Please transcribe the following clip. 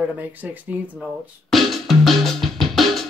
To make 16th notes.